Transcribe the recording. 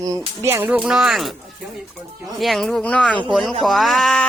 เลี้ยงลูกน้อง เลี้ยงลูกน้องขนขอ